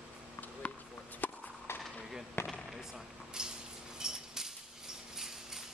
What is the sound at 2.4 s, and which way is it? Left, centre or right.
Fireworks, left.